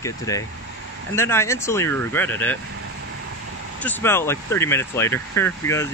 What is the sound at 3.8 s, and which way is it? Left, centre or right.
Speech, centre.